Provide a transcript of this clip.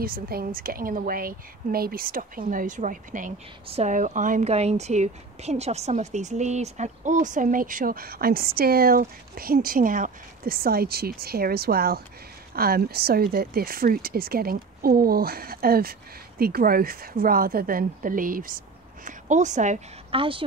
And things getting in the way, maybe stopping those ripening. So I'm going to pinch off some of these leaves and also make sure I'm still pinching out the side shoots here as well, so that the fruit is getting all of the growth rather than the leaves. Also, as you're